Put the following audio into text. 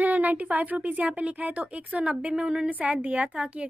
195 rupees यहाँ पे लिखा है, तो 190 में उन्होंने शायद दिया था कि।